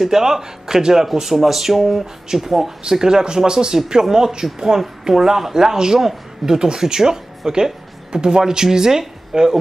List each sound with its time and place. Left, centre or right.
0.0 s speech: centre
2.8 s speech: right
6.6 s speech: right